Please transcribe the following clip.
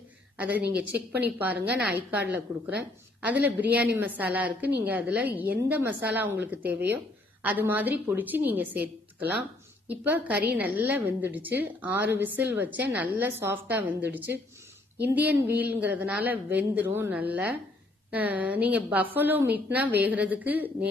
அதை நீங்கள் செக் பண்ணி பாருங்க. நான் ஐகார்டில் கொடுக்குறேன். அதில் பிரியாணி மசாலா இருக்குது. நீங்கள் அதில் எந்த மசாலா உங்களுக்கு தேவையோ அது மாதிரி பொடிச்சு நீங்கள் சேர்த்துக்கலாம். இப்போ கறி நல்லா வெந்துடுச்சு. 6 விசில் வச்சேன், நல்லா சாஃப்டாக வெந்துடுச்சு. இந்தியன் வீல்ங்கிறதுனால வெந்துடும் நல்லா. நீங்கள் பஃபலோ மீட்னா வேகிறதுக்கு.